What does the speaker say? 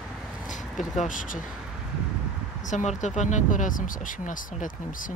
Bydgoszczy, zamordowanego razem z 18-letnim